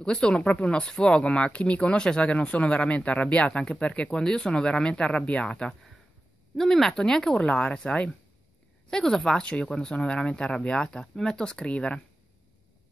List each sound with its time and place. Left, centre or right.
0.0 s speech: centre
6.5 s speech: centre